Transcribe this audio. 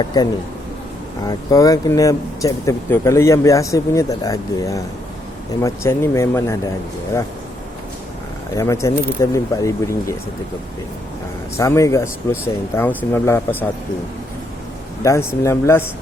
Belakang ni. Korang kena check betul-betul. Kalau yang biasa punya tak ada harga. Yang macam ni memang ada harga lah. Yang macam ni kita beli RM4,000 satu keping. Sama juga 10 sen tahun 1981 dan 19.